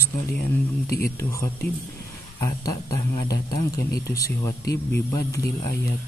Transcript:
Salian ti itu khatib ata tah ngadatangkeun itu si khatib bibadlil ayat.